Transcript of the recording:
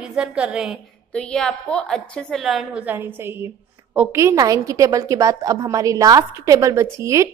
Revision कर रहे हैं, तो ये आपको अच्छे से लर्न हो जानी चाहिए। ओके, 9 की टेबल के बाद अब हमारी लास्ट टेबल बची है।